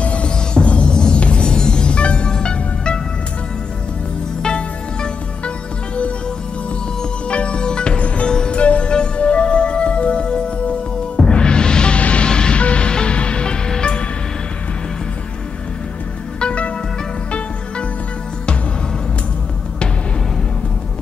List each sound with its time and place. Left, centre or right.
0.0 s music: left
4.4 s music: centre
7.2 s music: left
16.3 s music: left